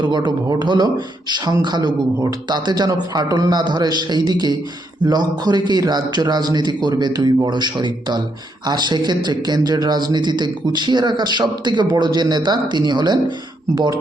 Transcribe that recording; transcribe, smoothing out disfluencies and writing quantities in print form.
অন্তর্গত ভোট হলো সংখ্যালঘু ভোট, তাতে যেন ফাটল না ধরে সেই দিকে লক্ষ্য রেখেই রাজ্য রাজনীতি করবে দুই বড় শরিক দল। আর সেক্ষেত্রে কেন্দ্রের রাজনীতিতে গুছিয়ে রাখার সবথেকে বড় যে নেতা তিনি হলেন।